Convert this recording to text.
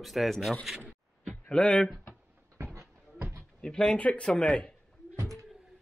Upstairs now. Hello? You playing tricks on me?